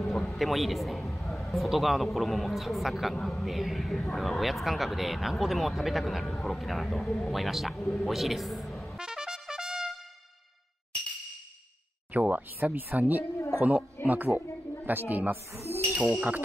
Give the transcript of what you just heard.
とってもいいですね。外側の衣もサクサク感があって、これはおやつ感覚で何個でも食べたくなるコロッケだなと思いました。美味しいです。今日は久々にこの幕を出しています。昇格。